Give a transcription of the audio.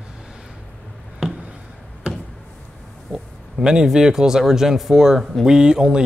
Many vehicles that were Gen 4, we only